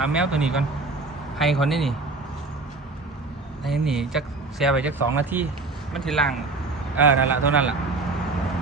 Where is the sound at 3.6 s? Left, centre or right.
Centre.